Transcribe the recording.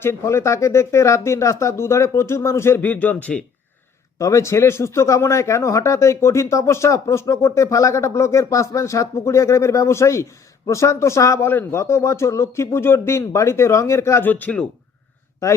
ফলে তাকে দেখতে রাত দিন রাস্তার দুধারে প্রচুর মানুষের ভিড় জমছে। তবে ছেলে সুস্থ কামনায় কেন হঠাৎ এই কঠিন তপস্যা প্রশ্ন করতে ফালাকাটা ব্লকের পাঁচপান সাতপুকুরিয়া গ্রামের ব্যবসায়ী প্রশান্ত সাহা বলেন, গত বছর লক্ষ্মী পুজোর দিন বাড়িতে রঙের কাজ হচ্ছিল, তাই।